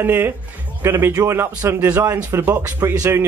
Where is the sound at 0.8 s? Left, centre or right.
Right.